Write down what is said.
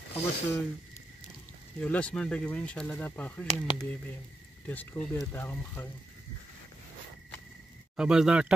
بس یو 10 منټه کې به انشاءالله دا پاخه شي، نو بیا به ټیسټ کوو، بیا ته هغه هم ښایو. بس دا.